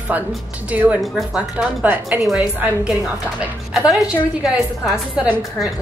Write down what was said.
Fun to do and reflect on, but anyways, I'm getting off topic. I thought I'd share with you guys the classes that I'm currently